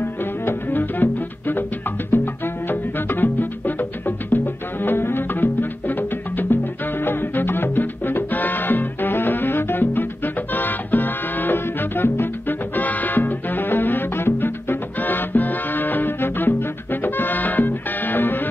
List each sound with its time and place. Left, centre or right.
0.0 s music: left